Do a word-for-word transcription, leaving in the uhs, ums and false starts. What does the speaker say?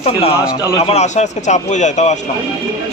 না, আমার আসা আজকে চাপ হয়ে যায়, তাও আসলাম।